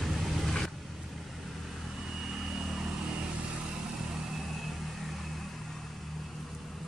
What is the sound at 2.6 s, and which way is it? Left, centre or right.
Vehicle, centre.